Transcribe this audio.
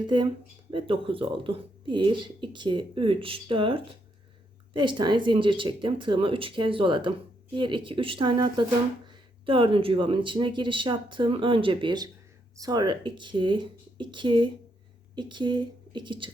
Ve 9 oldu. 1, 2, 3, 4, 5 tane zincir çektim. Tığıma 3 kez doladım. 1, 2, 3 tane atladım. Dördüncü yuvamın içine giriş yaptım. Önce 1, sonra 2, 2, 2, 2 çıktım.